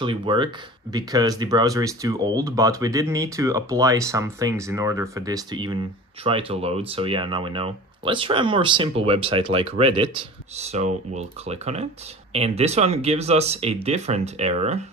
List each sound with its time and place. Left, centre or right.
0.0 s speech: centre